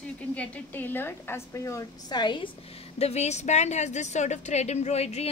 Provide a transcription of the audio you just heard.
You can get it tailored as per your size. The waistband has this sort of thread embroidery.